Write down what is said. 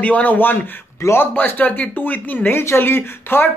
दीवाना 1 ब्लॉकबस्टर थी, 2 इतनी नहीं चली, थर्ड।